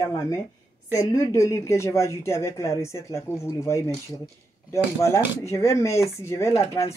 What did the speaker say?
La main. C'est l'huile d'olive que je vais ajouter avec la recette là que vous le voyez, mes chéris. Donc voilà, je vais mettre ici, je vais la transférer.